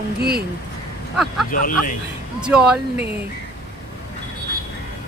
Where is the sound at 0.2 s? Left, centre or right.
Right.